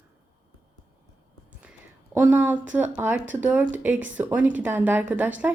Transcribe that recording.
16 artı 4 eksi 12'den de arkadaşlar.